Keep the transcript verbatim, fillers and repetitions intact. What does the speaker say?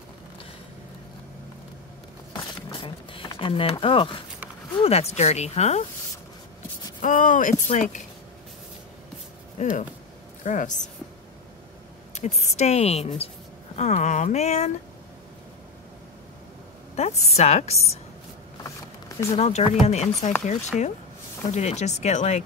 Okay. And then, oh, ooh, that's dirty, huh? Oh, it's like, ooh, gross. It's stained. Oh, man. That sucks. Is it all dirty on the inside here too? Or did it just get like